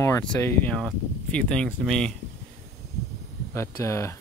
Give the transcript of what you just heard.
More and say, you know, a few things to me. But